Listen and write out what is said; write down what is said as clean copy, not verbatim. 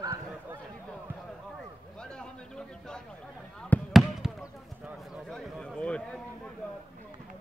Jawohl.